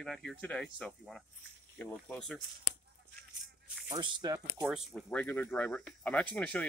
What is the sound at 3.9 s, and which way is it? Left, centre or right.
Speech, centre.